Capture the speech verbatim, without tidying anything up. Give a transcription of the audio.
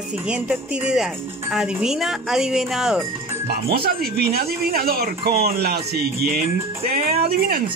Siguiente actividad. Adivina, adivinador. Vamos, adivina, adivinador, con la siguiente adivinanza.